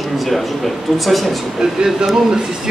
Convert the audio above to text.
Нельзя ожидать. Тут совсем все. Для автономных систем.